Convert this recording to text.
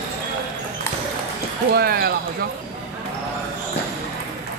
对了，好球。